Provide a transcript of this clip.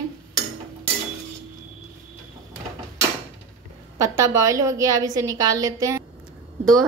पत्ता बॉईल हो गया, अब इसे निकाल लेते हैं। 2।